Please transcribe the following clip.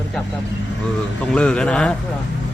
จับครับ เออต้องเลิกแล้วนะ